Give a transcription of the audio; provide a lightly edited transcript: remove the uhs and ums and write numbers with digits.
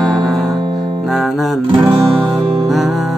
Na na na na.